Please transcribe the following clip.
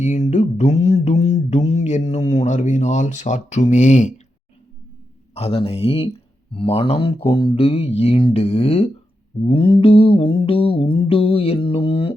ஈண்டு டுண் டுண் டுண் என்னும் உணர்வினால் சாற்றுமே. அதனை மனம் கொண்டு ஈண்டு உண்டு உண்டு உண்டு என்னும்.